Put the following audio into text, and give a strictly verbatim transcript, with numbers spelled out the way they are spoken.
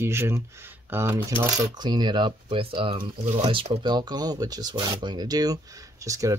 Um, you can also clean it up with um, a little isopropyl alcohol, which is what I'm going to do. Just get a